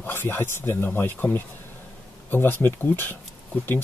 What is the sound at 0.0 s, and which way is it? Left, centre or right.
Speech, left.